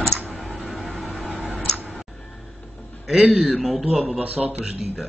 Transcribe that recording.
الموضوع ببساطة شديدة.